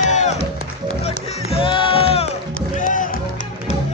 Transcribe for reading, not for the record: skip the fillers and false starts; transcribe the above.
Yeah!